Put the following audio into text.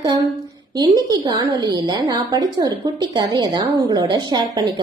வணக்கம். இன்னைக்கு காணொலியில நான் படிச்ச ஒரு குட்டி கதையை தான் உங்களோட ஷேர் பண்ணிக்க.